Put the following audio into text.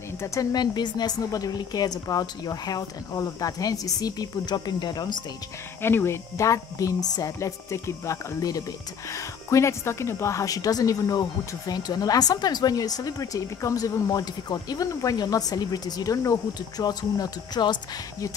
Entertainment business, nobody really cares about your health and all of that. Hence, you see people dropping dead on stage. Anyway, that being said, let's take it back a little bit. Queeneth is talking about how she doesn't even know who to vent to. And sometimes when you're a celebrity, it becomes even more difficult. Even when you're not celebrities, you don't know who to trust, who not to trust. You